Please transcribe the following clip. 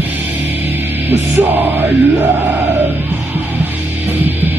Silence!